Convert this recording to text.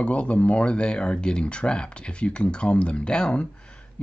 The more they are getting trapped. If you can calm them down,